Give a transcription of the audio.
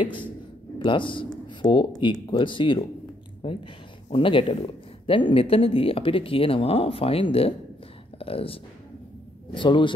X plus 4 equals 0, right? ඔන්න ගැටලුව. දැන් මෙතනදී අපිට කියනවා find the solution.